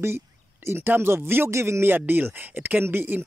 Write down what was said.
Be in terms of you giving me a deal. It can be in